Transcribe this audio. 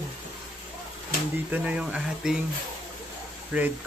Nandito na yung ating red.